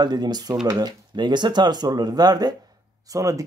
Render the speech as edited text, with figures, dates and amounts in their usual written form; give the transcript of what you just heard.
Dediğimiz soruları, LGS tarzı soruları verdi. Sonra